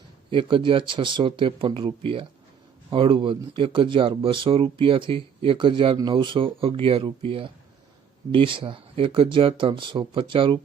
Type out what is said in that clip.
1653 રૂપિયા. હળવદ 1200 રૂપિયાથી 1911 રૂપિયા. ડીસા 1350.